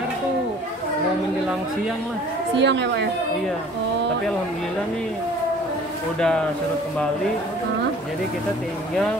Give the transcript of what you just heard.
Itu mau menjelang siang lah. Siang ya Pak ya? Iya. Oh. Tapi alhamdulillah nih udah surut kembali. Jadi kita tinggal.